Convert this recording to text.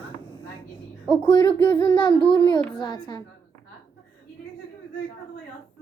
O kuyruk yüzünden durmuyordu zaten. Yine hepimiz Öykü Hanım'a.